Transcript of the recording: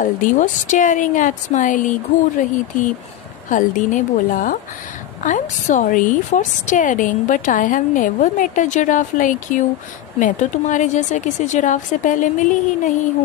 Haldi was staring at Smiley, घूर रही थी। हल्दी ने बोला, I am sorry for staring but I have never met a giraffe like you. मैं तो तुम्हारे जैसे किसी जिराफ से पहले मिली ही नहीं हूँ।